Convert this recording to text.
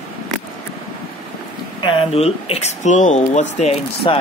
And we'll explore what's there inside.